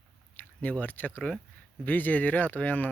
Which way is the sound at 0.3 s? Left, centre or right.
Left.